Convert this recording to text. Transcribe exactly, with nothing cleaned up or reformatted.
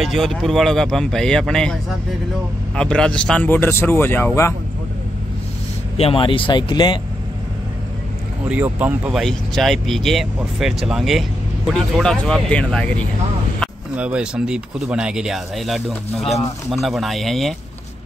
जोधपुर वालों का पंप है ये अपने। अब राजस्थान बॉर्डर शुरू हो जाओगा। ये हमारी साइकिलें और ये पंप भाई, चाय पी के और फिर चलाएंगे। थोड़ी थोड़ा जवाब देने लग रही है। भाई संदीप खुद बना के लिया था ये लाडू, मन्ना बनाए हैं ये।